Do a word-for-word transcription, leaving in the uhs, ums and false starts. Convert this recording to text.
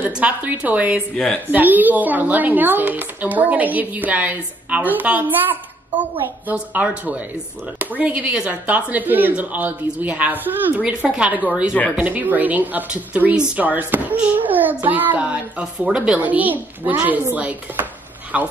The top three toys Yes. that people are loving these days, and we're gonna give you guys our thoughts. Those are toys. We're gonna give you guys our thoughts and opinions on all of these. We have three different categories where Yes. we're gonna be rating up to three stars each. So we've got affordability, which is like how